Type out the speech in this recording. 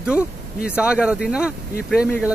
ಇದು ಈ ಸಾಗರ ದಿನ, ಈ ಪ್ರೇಮಿಗಳ.